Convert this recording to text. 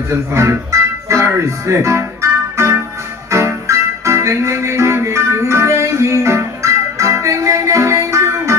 And Faris. Yeah.